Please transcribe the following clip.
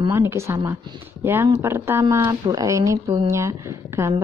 Niki sama. Yang pertama, Bu Aini punya gambar.